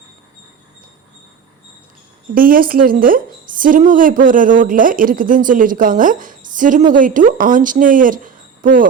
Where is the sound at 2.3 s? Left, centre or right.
Right.